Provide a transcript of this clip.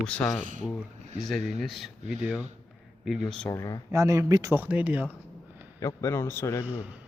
Bu izlediğiniz video bir gün sonra. Yani Mittwoch neydi ya? Yok, ben onu söylemiyorum.